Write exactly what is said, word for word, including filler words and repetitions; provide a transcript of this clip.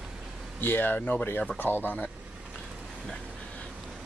Yeah, nobody ever called on it. No.